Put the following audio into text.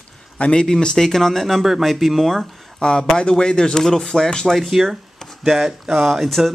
I may be mistaken on that number. It might be more. By the way, there's a little flashlight here that it's a